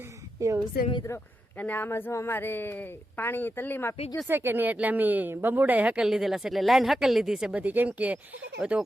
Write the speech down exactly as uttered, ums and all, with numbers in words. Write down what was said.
એવું છે મિત્રો. અને આમાં જો અમારે પાણી તલ્લીમાં પીજ્યું છે કે નહીં, એટલે અમે બંબુડાએ હકલ લીધેલા છે, એટલે લાઈન હકલ લીધી છે બધી, કેમ કે હવે તો.